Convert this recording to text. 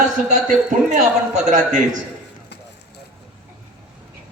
सुद्धा ते पुण्य आपण पदरात द्यायचं.